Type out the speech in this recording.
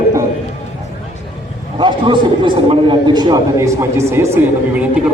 राष्ट्रीय समिती सन्माननीय अध्यक्ष आदरणीय इस्माईलजी सय्यद सर यांना मी विनंती करतो.